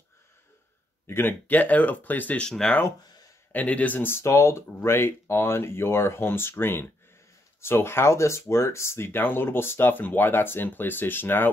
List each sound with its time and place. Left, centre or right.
1.0 s speech: left
2.4 s speech: centre
3.5 s speech: left